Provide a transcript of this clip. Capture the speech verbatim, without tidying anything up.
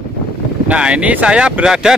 Nah, ini saya berada